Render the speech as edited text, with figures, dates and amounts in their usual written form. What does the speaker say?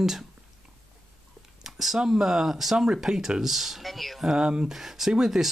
some repeaters, see with this